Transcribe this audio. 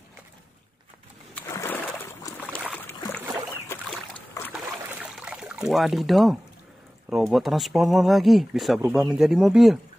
Wadidaw, robot transformer lagi bisa berubah menjadi mobil.